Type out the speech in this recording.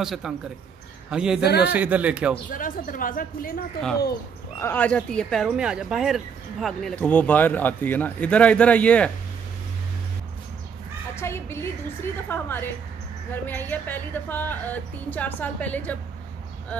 से तंग करे। हाँ, ये इधर ही, उसे इधर लेके आओ। जरा सा दरवाजा खुले ना तो हाँ। वो आ जाती है, पैरों में आ जा, बाहर भागने लगती तो वो बाहर आती है ना। इधर आ, इधर आ, ये है। अच्छा, ये बिल्ली दूसरी दफ़ा हमारे घर में आई है। पहली दफ़ा 3-4 साल पहले जब।